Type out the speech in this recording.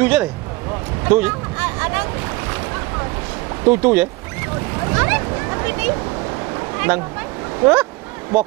ទូចទេទូច អាហ្នឹង ទូចទូចហ៎ អត់ទេទីនេះ ហ្នឹងបក។